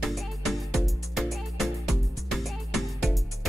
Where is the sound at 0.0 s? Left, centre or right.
Centre.